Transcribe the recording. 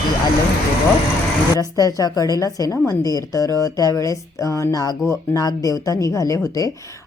आले होते म्हणजे रस्त्याच्या कडेलाच आहे ना मंदिर, तर त्यावेळेस नागदेवता निघाले होते.